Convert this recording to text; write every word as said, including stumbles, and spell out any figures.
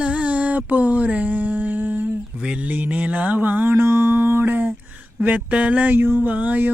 போறேன். வெள்ளி நிலவானோட வெத்தலையும் வாயோ.